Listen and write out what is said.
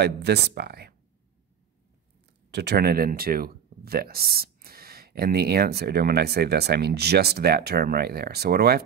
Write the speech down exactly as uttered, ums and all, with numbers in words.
This by to turn it into this? And the answer, when I say this, I mean just that term right there. So what do I have